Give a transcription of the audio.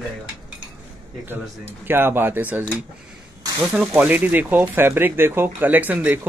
जाएगा ये कलर से। क्या बात है सर जी। दोस्तों क्वालिटी देखो, फैब्रिक देखो, कलेक्शन देखो।